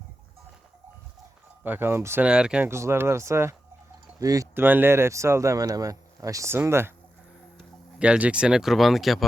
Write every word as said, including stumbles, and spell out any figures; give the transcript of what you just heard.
Bakalım bu sene erken kuzularlarsa büyük ihtimalle hepsi aldı hemen hemen. Açsın da. Gelecek sene kurbanlık yapalım.